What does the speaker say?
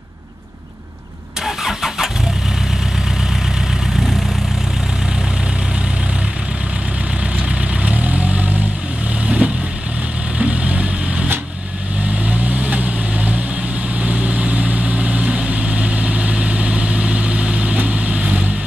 (no speech)